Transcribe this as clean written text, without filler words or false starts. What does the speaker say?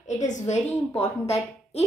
It is very important that if